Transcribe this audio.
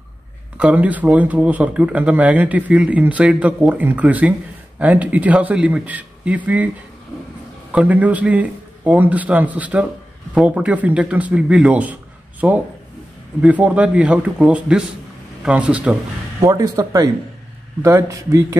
Current is flowing through the circuit and the magnetic field inside the core increasing, and it has a limit. If we continuously on this transistor, property of inductance will be lost. So before that we have to close this transistor. What is the time that we can